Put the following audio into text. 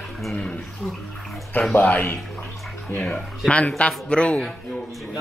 Terbaik. Ya. Mantap, bro.